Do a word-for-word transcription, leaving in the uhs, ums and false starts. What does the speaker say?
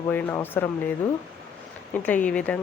పోయిన అవసరం లేదు. ఇట్లా ఈ విధంగా.